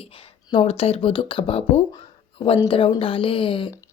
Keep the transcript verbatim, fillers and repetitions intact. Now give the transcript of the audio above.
ನೋಡ್ತಾ ಇರ್ಬೋದು, ಕಬಾಬು ಒಂದು ರೌಂಡ್ ಆಲೇ.